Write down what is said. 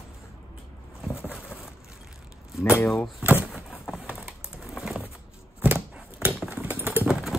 Nails.